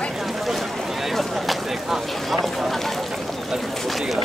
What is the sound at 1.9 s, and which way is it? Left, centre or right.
Speech, centre.